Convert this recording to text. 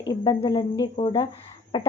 ఇబ్బందులన్నీ కూడా.